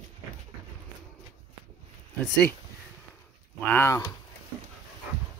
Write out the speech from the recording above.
Let's see. Wow.